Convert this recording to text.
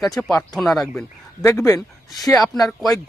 কাছে প্রার্থনা রাখবেন। দেখবেন সে আপনার কয়েক